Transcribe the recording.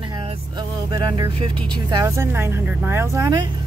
It has a little bit under 52,900 miles on it.